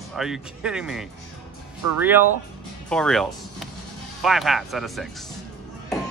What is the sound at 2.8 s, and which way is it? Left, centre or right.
Music, centre.